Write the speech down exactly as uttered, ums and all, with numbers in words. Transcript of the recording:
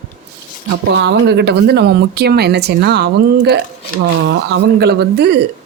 அப்போ அவங்கக்கிட்ட வந்து நம்ம முக்கியமாக என்ன செய்யணும்னா, அவங்க அவங்கள வந்து.